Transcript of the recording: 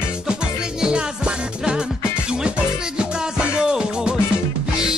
To poslednje ja za sutra i moj poslednji prazan voz.